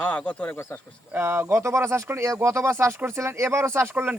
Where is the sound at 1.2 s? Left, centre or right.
Right.